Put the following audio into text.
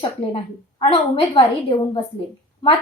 शकले नाही आणि उमेदवारी देऊन बसले.